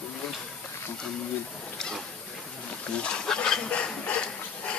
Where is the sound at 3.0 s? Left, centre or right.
Centre.